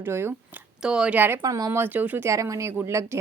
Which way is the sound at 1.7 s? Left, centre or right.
Right.